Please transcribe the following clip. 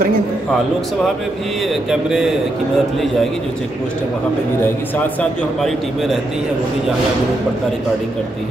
हाँ, लोकसभा में भी कैमरे की मदद ली जाएगी, जो चेक पोस्ट है वहाँ पे भी रहेगी। साथ साथ जो हमारी टीमें रहती हैं वो भी जहाँ जहाँ जरूरत पड़ता है रिकॉर्डिंग करती है।